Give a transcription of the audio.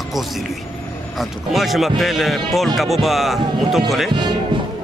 À cause de lui. En tout cas. Moi, je m'appelle Paul Kaboba Mutonkole.